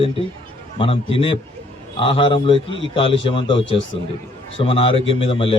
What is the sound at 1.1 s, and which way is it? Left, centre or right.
A man's voice, left.